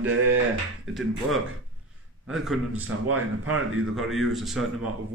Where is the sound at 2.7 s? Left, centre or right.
Right.